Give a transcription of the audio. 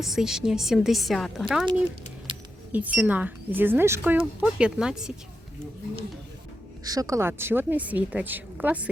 Класичні 70 грамів і ціна зі знижкою по 15. Шоколад чорний світоч.